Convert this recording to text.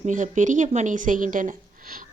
மிக பெரிய பணி செய்கின்றன.